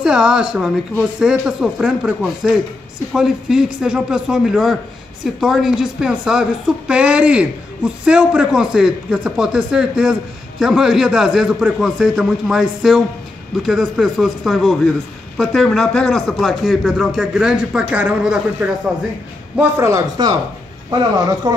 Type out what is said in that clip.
Você acha, meu amigo, que você está sofrendo preconceito? Se qualifique, seja uma pessoa melhor, se torne indispensável, supere o seu preconceito, porque você pode ter certeza que a maioria das vezes o preconceito é muito mais seu do que das pessoas que estão envolvidas. Para terminar, pega a nossa plaquinha aí, Pedrão, que é grande pra caramba, não vou dar conta de pegar sozinho. Mostra lá, Gustavo. Olha lá, nós colocamos.